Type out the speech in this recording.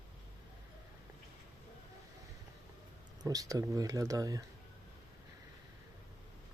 Ось так виглядає.